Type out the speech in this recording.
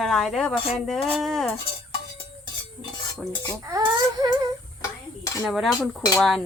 หลายๆเด้อป้าแพนเด้อ คนกบ อันนั้นบ่ได้เพิ่นควร